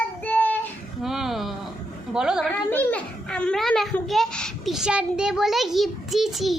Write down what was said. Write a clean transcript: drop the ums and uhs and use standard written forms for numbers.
বলো তারপর কি। আমরা ম্যামকে টিচার ডে বলে গিফট দিয়েছি।